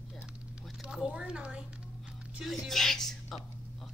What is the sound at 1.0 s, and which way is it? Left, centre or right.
Speech, centre.